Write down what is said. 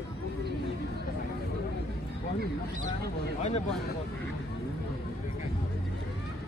होइन।